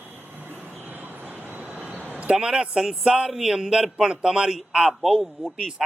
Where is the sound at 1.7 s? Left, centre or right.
Right.